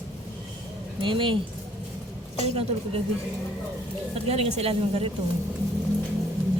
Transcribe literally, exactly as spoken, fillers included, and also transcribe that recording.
Mimi, saan ka natulog kagabi? Ba't galing ka sa ilalim ng garito?